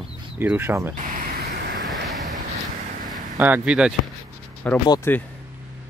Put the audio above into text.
I ruszamy. A jak widać, roboty.